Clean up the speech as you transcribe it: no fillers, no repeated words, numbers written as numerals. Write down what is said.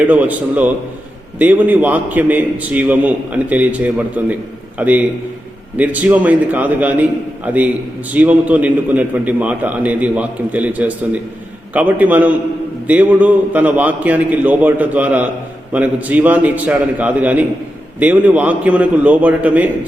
7వ వచనంలో దేవుని వాక్యమే జీవము అని తెలియచేయబడుతుంది. అది నిర్జీవమైంది కాదు, కానీ అది జీవముతో నిండుకున్నటువంటి మాట అనేది వాక్యం తెలియజేస్తుంది. కాబట్టి మనం దేవుడు తన వాక్యానికి లోబడటం ద్వారా మనకు జీవాన్ని ఇచ్చాడని కాదు, కానీ దేవుని వాక్యమునకు లోబడటమే.